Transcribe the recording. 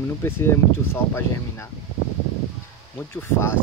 Não precisa de muito sol para germinar. Muito fácil.